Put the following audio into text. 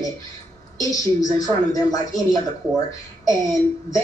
Issues in front of them like any other court, and they